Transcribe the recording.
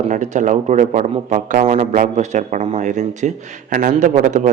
நடித்த love today படமும் பக்காவான பிளாக் பஸ்டர் படமாக இருந்துச்சு. அண்ட் அந்த படத்தை.